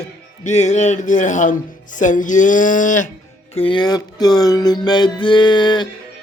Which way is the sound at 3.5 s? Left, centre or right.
Centre.